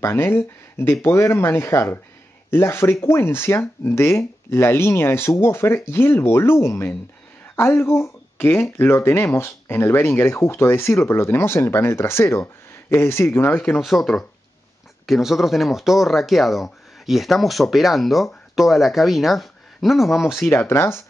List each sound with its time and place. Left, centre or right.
0.0 s speech: left
13.7 s speech: centre
20.4 s speech: left